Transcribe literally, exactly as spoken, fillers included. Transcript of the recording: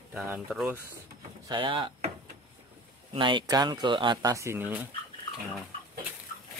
Dan terus saya naikkan ke atas ini. Nah.